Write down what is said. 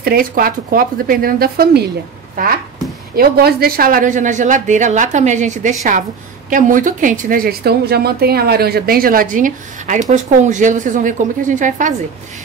3, 4 copos, dependendo da família, tá? Eu gosto de deixar a laranja na geladeira, lá também a gente deixava, porque é muito quente, né, gente? Então já mantém a laranja bem geladinha, aí depois com o gelo vocês vão ver como que a gente vai fazer.